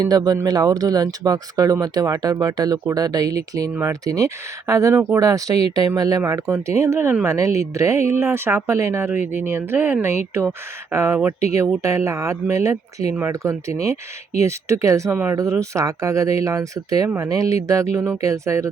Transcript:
ಬಂದಮೇಲೆ ಅವ್ರದ್ದು ಲಂಚ್ ಬಾಕ್ಸ್ಗಳು ಮತ್ತು ವಾಟರ್ ಬಾಟಲು ಕೂಡ ಡೈಲಿ ಕ್ಲೀನ್ ಮಾಡ್ತೀನಿ. ಅದನ್ನು ಕೂಡ ಅಷ್ಟೇ ಈ ಟೈಮಲ್ಲೇ ಮಾಡ್ಕೊತೀನಿ. ಅಂದರೆ ನಾನು ಮನೇಲಿದ್ದರೆ, ಇಲ್ಲ ಶಾಪಲ್ಲಿ ಏನಾದ್ರು ಇದ್ದೀನಿ ಅಂದರೆ ನೈಟು ಒಟ್ಟಿಗೆ ಊಟ ಎಲ್ಲ ಆದಮೇಲೆ ಕ್ಲೀನ್ ಮಾಡ್ಕೊತೀನಿ. ಎಷ್ಟು ಕೆಲಸ ಮಾಡಿದ್ರೂ ಸಾಕಾಗೋದೇ ಇಲ್ಲ ಅನಿಸುತ್ತೆ. ಮನೆಯಲ್ಲಿದ್ದಾಗ್ಲೂ ಕೆಲಸ ಇರುತ್ತೆ.